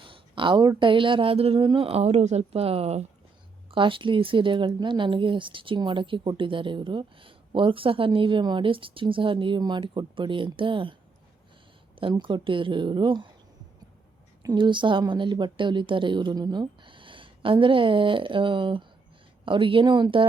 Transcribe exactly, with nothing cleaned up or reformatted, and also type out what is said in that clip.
ಅವರು ಟೈಲರ್ ಆದ್ರೂ ಅವರು ಸ್ವಲ್ಪ ಕಾಸ್ಟ್ಲಿ ಸೀರೆಗಳನ್ನ ನನಗೆ ಸ್ಟಿಚಿಂಗ್ ಮಾಡೋಕ್ಕೆ ಕೊಟ್ಟಿದ್ದಾರೆ ಇವರು. ವರ್ಕ್ ಸಹ ನೀವೇ ಮಾಡಿ, ಸ್ಟಿಚಿಂಗ್ ಸಹ ನೀವೇ ಮಾಡಿ ಕೊಟ್ಬಿಡಿ ಅಂತ ತಂದು ಕೊಟ್ಟಿದ್ರು ಇವರು. ಇವರು ಸಹ ಮನೇಲಿ ಬಟ್ಟೆ ಹೊಲಿತಾರೆ ಇವರು. ಅಂದರೆ ಅವ್ರಿಗೇನೋ ಒಂಥರ.